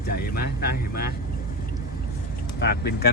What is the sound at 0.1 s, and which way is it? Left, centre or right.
Vehicle, left.